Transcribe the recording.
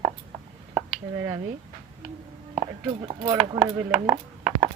এবার আমি একটু বড় করে বেলে নিই।